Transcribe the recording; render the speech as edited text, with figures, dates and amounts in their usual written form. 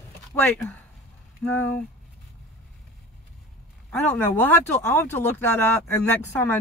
Wait, no. I don't know. I'll have to look that up, and next time I